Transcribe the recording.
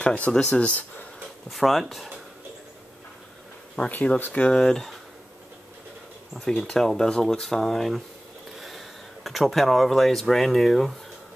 Okay, so this is the front. Marquee looks good. I don't know if you can tell, bezel looks fine. Control panel overlay is brand new.